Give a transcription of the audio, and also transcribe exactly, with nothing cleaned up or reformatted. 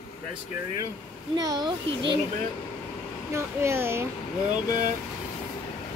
Did I scare you? No, you didn't. A little bit? Not really. A little bit.